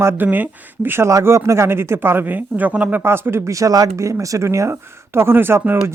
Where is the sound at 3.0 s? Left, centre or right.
Right.